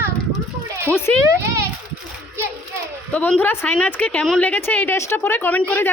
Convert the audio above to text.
খুশি তো বন্ধুরা, সাইনাজকে কেমন লেগেছে এই ড্রেসটা পরে কমেন্ট করে।